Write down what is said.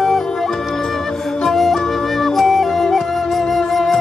(no speech)